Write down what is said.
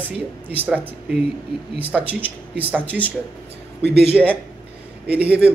e Estatística, o IBGE, ele revelou.